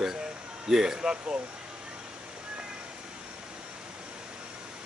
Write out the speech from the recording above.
Yeah. That's what I call them.